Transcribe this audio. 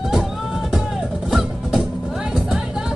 (no speech)